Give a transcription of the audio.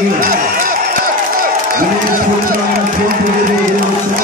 Ganesh.